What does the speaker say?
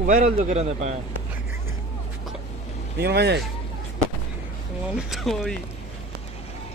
وائرل جو کریندے پئے ہیں۔ نکل ونڄ۔